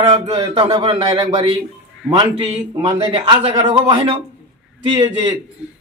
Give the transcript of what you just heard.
Tamni Nairangbari, Manti, Mandaini a jaga rogo bo haino tei je.